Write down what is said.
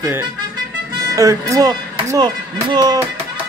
Mwah, mwah, mwah.